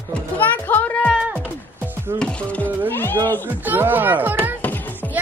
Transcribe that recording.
Come on, Coda. Go, Coda. There you go. Good job. Come on, Coda.